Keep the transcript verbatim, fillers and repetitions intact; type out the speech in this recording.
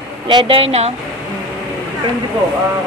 Leather, no? Depende po. Ah,